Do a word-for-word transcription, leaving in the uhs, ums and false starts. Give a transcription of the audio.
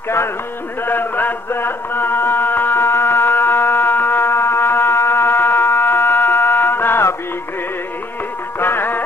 ಕಂಡರಸನ.